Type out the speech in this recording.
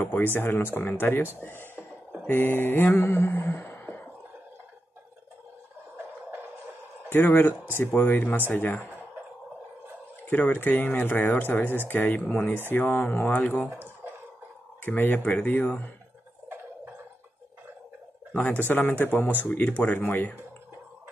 Lo podéis dejar en los comentarios. Quiero ver si puedo ir más allá. Quiero ver qué hay en mi alrededor, a veces que hay munición o algo que me haya perdido. No, gente, solamente podemos ir por el muelle.